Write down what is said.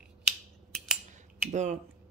The